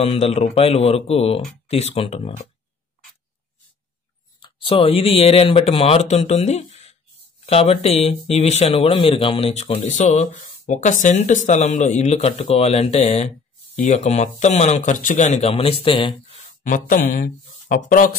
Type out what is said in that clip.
రూపాయల వరకు తీసుకుంటున్నారు. సో ఇది ఏరియాని బట్టి మారుతుంటుంది కాబట్టి ఈ విషయాన్ని కూడా మీరు గమనించుకోండి. సో ఒక సెంటు స్థలంలో ఇల్లు కట్టుకోవాలంటే ఈ యొక్క మొత్తం మనం ఖర్చు కానీ గమనిస్తే మొత్తం అప్రాక్స్.